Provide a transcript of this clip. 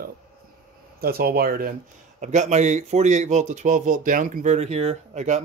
That's all wired in. I've got my 48 volt to 12 volt downconverter here. I got